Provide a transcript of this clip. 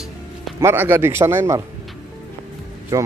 Mar, agak dikesanain Mar. Coba.